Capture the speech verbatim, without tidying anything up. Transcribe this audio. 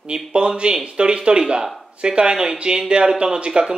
日本人一人一人が世界の一員であるとの自覚。